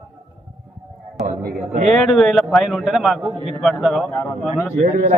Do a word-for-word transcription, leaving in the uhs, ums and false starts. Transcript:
ఏడు వేల పైన ఉంటేనే మాకు గిట్టుబాటు ధర.